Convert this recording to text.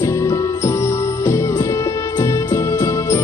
(no speech)